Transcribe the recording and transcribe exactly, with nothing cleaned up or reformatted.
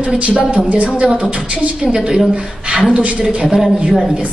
쪽에 지방 경제 성장을 또 촉진시키는 게 또 이런 많은 도시들을 개발하는 이유 아니겠어요?